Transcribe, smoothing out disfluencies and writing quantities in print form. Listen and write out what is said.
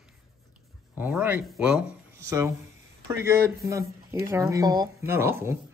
All right, well, so pretty good. Not, Here's our haul. Not awful.